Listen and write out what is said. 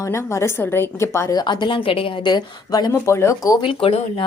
நான் வர சொல்றேன். இங்க பாரு, அதெல்லாம் கிடையாது. வழமை போல கோவில் குளம் எல்லாம்.